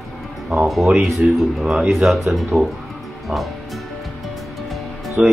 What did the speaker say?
哦，活力十足的嘛，一直要挣脱啊。所以。